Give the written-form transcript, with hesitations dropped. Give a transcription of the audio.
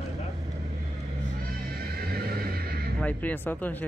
L-ai prins atunci.